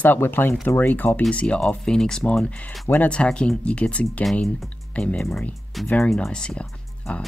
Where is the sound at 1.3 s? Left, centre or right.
Left.